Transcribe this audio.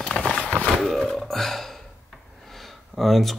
1.